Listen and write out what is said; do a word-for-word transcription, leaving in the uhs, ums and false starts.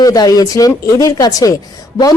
দাঁড়িয়েছিলেন এদের কাছে।